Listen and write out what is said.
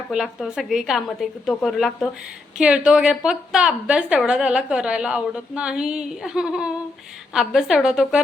टाकू लागतो, सगळी कामं ते तो करू लागतो, खेळतो वगैरे. फक्त अभ्यास तेवढा त्याला करायला आवडत नाही. अभ्यास तेवढा तो.